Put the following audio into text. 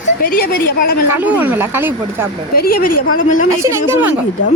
பெரிய பெரிய பழம் எல்லாம் கழுவுமில்ல, கழுவி போட்டு சாப்பிடுவோம். பெரிய பெரிய பழம் எல்லாம். அஸ்வின், எங்க வாங்க.